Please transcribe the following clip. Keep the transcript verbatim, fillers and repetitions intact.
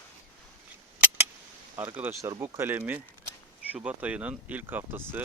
Arkadaşlar bu kalemi Şubat ayının ilk haftası.